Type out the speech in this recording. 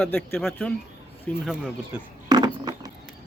দেখতে পাচ্ছেন সিম সংগ্রহ করতেছে।